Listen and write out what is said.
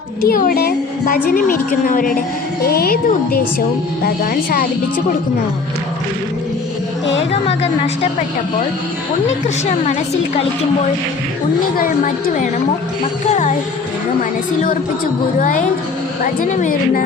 ഭക്തിയോടെ ഭജനമിരിക്കുന്നവരുടെ ഏത് ഉദ്ദേശവും ഭഗവാൻ സാധിപ്പിച്ചു കൊടുക്കുന്നതാണ്. ഏകമകൻ നഷ്ടപ്പെട്ടപ്പോൾ ഉണ്ണികൃഷ്ണൻ മനസ്സിൽ കളിക്കുമ്പോൾ ഉണ്ണികൾ മറ്റു വേണമോ മക്കളായി എന്ന് മനസ്സിലുറപ്പിച്ച് ഗുരുവായൂർ ഭജനമേറുന്ന.